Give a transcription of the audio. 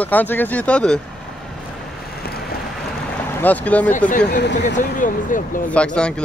Qanchagacha yetadi? Necha kilometrga? 80 kilometrgacha yuramiz deyaptilar. 80.